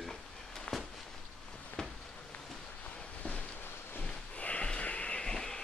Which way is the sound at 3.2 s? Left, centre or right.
Left.